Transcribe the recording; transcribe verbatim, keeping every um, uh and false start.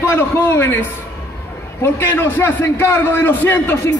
A los jóvenes? ¿Por qué no se hacen cargo de los ciento cincuenta?